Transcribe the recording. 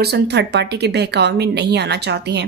Person third party के बहकावे में नहीं आना चाहते हैं।